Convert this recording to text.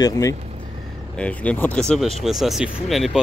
Germé. Je voulais montrer ça parce que je trouvais ça assez fou. L'année passée,